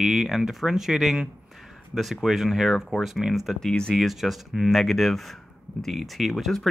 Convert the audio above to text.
And differentiating this equation here, of course, means that dz is just negative dt, which is pretty